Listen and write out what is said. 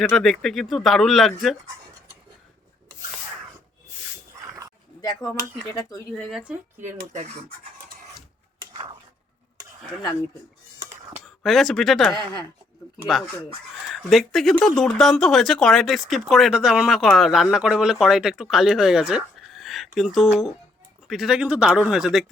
এটা দেখতে কিন্তু দারুণ লাগছে। দেখো আমার পিঠেটা তৈরি হয়ে গেছে ক্ষীরের মতো একদম। এবার নামিয়ে ফেলবো। হয়ে গেছে পিঠেটা? হ্যাঁ হ্যাঁ, একদম ক্ষীরের মতো হয়ে গেছে। দেখতে কিন্তু দুর্দান্ত হয়েছে। কড়াইটা স্কিপ করে এটাতে আমার মা রান্না করে বলে কড়াইটা একটু কালি হয়ে গেছে, কিন্তু পিঠেটা কিন্তু দারুণ হয়েছে দেখতে।